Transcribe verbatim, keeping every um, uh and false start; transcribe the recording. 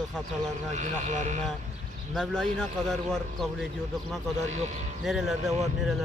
Hatalarına, günahlarına, Mevla'yı ne kadar var kabul ediyorduk, ne kadar yok, nerelerde var, nerelerde.